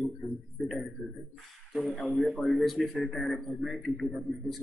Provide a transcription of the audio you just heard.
Free tier record है। तो always भी free tier record में T2.